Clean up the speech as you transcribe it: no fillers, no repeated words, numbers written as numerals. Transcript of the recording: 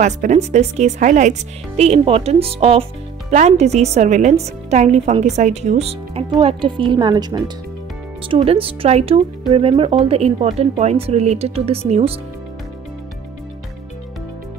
Aspirants, this case highlights the importance of plant disease surveillance, timely fungicide use, and proactive field management. Students, try to remember all the important points related to this news.